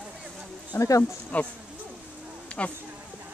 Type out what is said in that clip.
Aan de kant. Af. Af.